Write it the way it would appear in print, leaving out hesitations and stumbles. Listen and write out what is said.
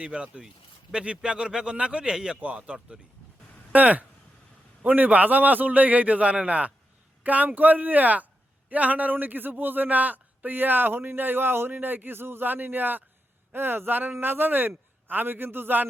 বেড়া তুই বেশি প্যাগর প্যাগর না করি হাইয়া ক তরতরি। হ্যাঁ, উনি ভাজা মাছ উল্টাই খাইতে জানে না, কাম করিয়া এখন আর উনি কিছু বোঝে না। তো ইয়া শুনি নাই, ওয়া শুনি নাই, কিছু জানি না। হ্যাঁ, জানেন না জানেন, আমি কিন্তু জানি।